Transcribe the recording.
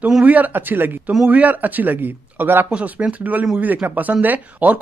तो मूवी यार अच्छी लगी। अगर आपको सस्पेंस थ्रिलर वाली मूवी देखना पसंद है और।